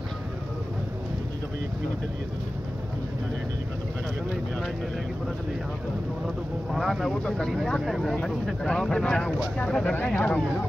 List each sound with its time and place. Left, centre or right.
6.2 s speech: centre